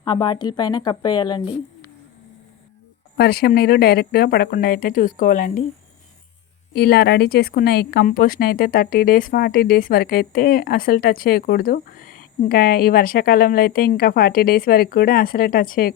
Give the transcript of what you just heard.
ఆ బాటిల్ పైన కప్పేయాలండి. వర్షం నీరు డైరెక్ట్గా పడకుండా అయితే చూసుకోవాలండి. ఇలా రెడీ చేసుకున్న ఈ కంపోస్ట్ని అయితే 30 డేస్ 40 డేస్ వరకు అయితే అసలు టచ్ చేయకూడదు. ఇంకా ఈ వర్షాకాలంలో అయితే ఇంకా 40 డేస్ వరకు కూడా అసలు టచ్ చేయకూడదు.